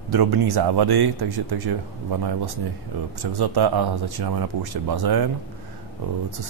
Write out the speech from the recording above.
Drobné závady, takže vana je vlastně převzata a začínáme napouštět bazén. Co se